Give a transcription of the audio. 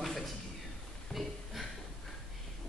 Fatigué. Mais.